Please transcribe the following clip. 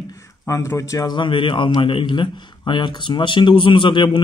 Android cihazdan veri almayla ilgili ayar kısmı var. Şimdi uzun uzadıya bunu